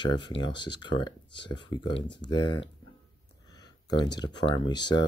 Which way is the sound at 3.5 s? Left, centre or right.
Centre.